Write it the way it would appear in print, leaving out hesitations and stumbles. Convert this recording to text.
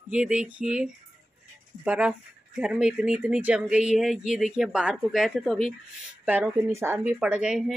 ये देखिए बर्फ़ घर में इतनी इतनी जम गई है। ये देखिए बाहर को गए थे तो अभी पैरों के निशान भी पड़ गए हैं।